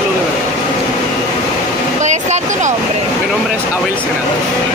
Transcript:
¿Puedes dar tu nombre? Mi nombre es Abel Senado.